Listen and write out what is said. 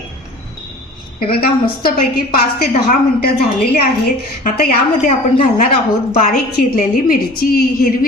हे बघा, मस्तपैकी 5 ते 10 मिनिटं झालेली आहेत. आता यामध्ये आपण घालणार आहोत बारीक चिरलेली मिरची, हिरवी.